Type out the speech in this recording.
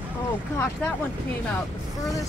Oh gosh, that one came out the furthest.